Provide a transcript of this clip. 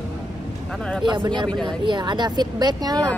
Karena adaptasinya beda lagi. Iya, ada feedbacknya lah.